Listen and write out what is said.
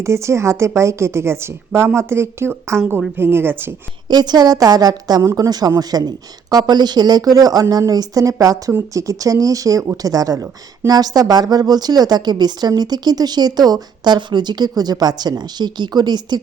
বিঁধেছে, হাতে পায়ে কেটে গেছে, বাম হাতের একটি আঙ্গুল ভেঙে গেছে। এছাড়া তার আর তেমন কোনো সমস্যা নেই। কপালে সেলাই করে অন্যান্য স্থানে প্রাথমিক চিকিৎসা নিয়ে সে উঠে দাঁড়ালো। নার্স তা বারবার বলছিল তাকে বিশ্রাম নিতে, কিন্তু সে তো তার ফ্লুজিকে খুঁজে পাচ্ছে না। সে কি করে স্থির